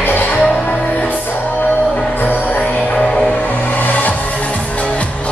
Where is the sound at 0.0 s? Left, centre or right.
Left.